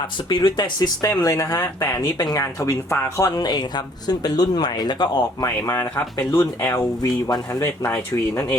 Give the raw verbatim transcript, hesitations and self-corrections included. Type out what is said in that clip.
Spirited System เลยนะฮะ แต่อันนี้เป็นงาน Twin Falcon นั่นเองครับ ซึ่งเป็นรุ่นใหม่แล้วก็ออกใหม่มานะครับ เป็นรุ่น แอล วี หนึ่งศูนย์เก้าสาม นั่นเอง